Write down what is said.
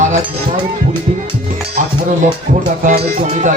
রাজপুরীতে 18 লক্ষ টাকার জমিদার।